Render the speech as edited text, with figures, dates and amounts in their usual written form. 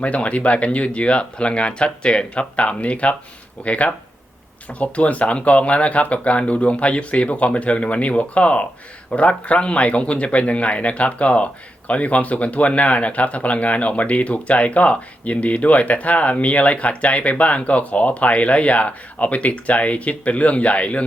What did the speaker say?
ไม่ต้องอธิบายกันยืดเยื้อพลังงานชัดเจนครับตามนี้ครับโอเคครับ ครบถ้วน 3 กองแล้วนะครับ กับการดูดวงไพ่ยิปซีเพื่อความบันเทิงในวันนี้หัวข้อ รักครั้งใหม่ของคุณจะเป็นยังไงนะครับ ก็ขอให้มีความสุขกันทั่วหน้านะครับ ถ้าพลังงานออกมาดีถูกใจก็ยินดีด้วย แต่ถ้ามีอะไรขัดใจไปบ้างก็ขออภัยและอย่าเอาไปติดใจคิดเป็นเรื่องใหญ่เรื่อง